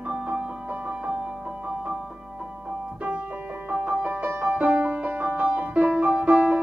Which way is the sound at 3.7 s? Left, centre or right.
Right.